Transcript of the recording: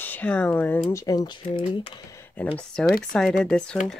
Challenge entry, and I'm so excited. This one